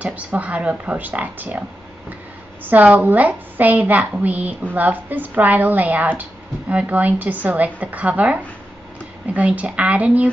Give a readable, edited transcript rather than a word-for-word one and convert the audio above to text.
Tips for how to approach that too. So let's say that we love this bridal layout and we're going to select the cover. We're going to add a new